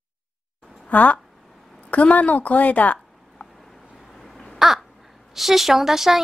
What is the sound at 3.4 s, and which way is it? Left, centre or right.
Vehicle, left.